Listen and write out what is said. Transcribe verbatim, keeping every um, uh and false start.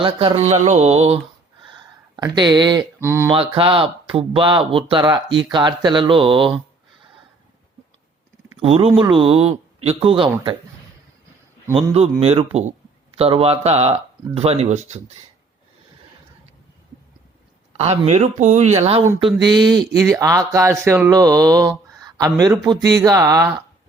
నెలకర్లలో అంటే మఖ, పుబ్బ, ఉత్తర ఈ కార్తెలలో ఉరుములు ఎక్కువగా ఉంటాయి. ముందు మెరుపు, తరువాత ధ్వని వస్తుంది. ఆ మెరుపు ఎలా ఉంటుంది? ఇది ఆకాశంలో ఆ మెరుపు తీగ.